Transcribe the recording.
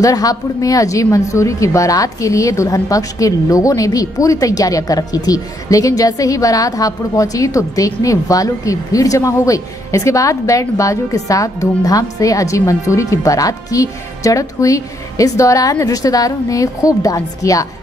उधर हापुड़ में अजीम मंसूरी की बारात के लिए दुल्हन पक्ष के लोगों ने भी पूरी तैयारियां कर रखी थी, लेकिन जैसे ही बारात हापुड़ पहुंची तो देखने वालों की भीड़ जमा हो गई। इसके बाद बैंड बाजों के साथ धूमधाम से अजीम मंसूरी की बारात की चढ़त हुई। इस दौरान रिश्तेदारों ने खूब डांस किया।